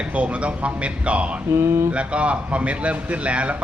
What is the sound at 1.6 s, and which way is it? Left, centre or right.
Speech, right.